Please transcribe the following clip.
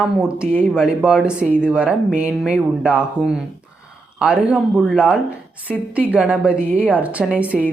தட்சிணாமூர்த்தியை வழிபாடு செய்து வர மேன்மை உண்டாகும். அருகம்புல்லால் சித்தி கணபதியை அர்ச்சனை செய்து.